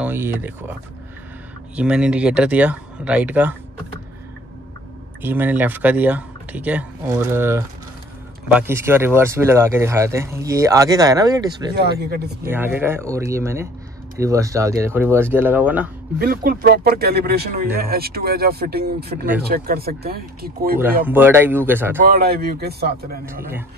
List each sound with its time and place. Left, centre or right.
0.0 s speech: centre
1.8 s speech: centre
5.2 s speech: centre
11.7 s speech: right
12.4 s speech: centre
16.2 s speech: right
21.1 s speech: centre
22.0 s speech: right